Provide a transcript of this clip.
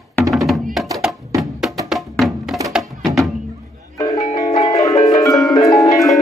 (no speech)